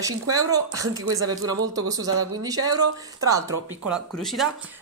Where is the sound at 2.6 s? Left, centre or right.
Right.